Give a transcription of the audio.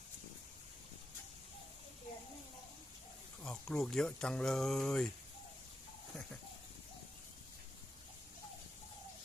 ออกลูกเยอะจังเลย